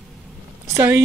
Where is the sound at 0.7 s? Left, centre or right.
Right.